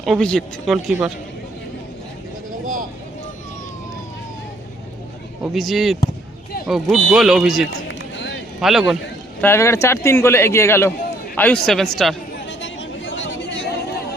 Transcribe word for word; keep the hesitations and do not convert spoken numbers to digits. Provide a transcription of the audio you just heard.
Abhijit goalkeeper Abhijit, ও good গোল অভিজিৎ, ভালো গোল। টাইব্রেকারে চার তিন গোলে এগিয়ে গেল আয়ুষ সেভেন স্টার।